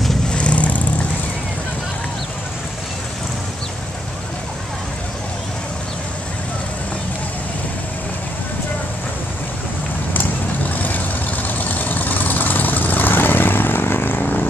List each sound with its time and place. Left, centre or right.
0.3 s vehicle: left
10.7 s vehicle: left